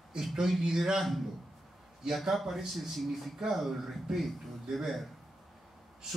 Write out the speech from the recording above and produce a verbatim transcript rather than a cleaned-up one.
Estoy liderando. Y acá aparece el significado, el respeto, el deber.